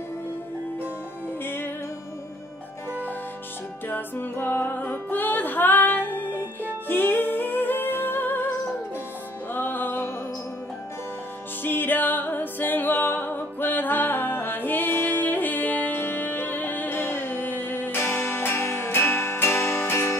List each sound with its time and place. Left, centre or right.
1.4 s music: left
3.9 s music: left
6.3 s music: right
6.9 s music: left
9.5 s music: left
11.6 s music: left